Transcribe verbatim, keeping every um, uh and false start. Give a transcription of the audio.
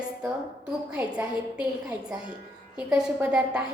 जास्त तूप खायचं आहे, तेल खायचं आहे. हे कसे पदार्थ आहेत?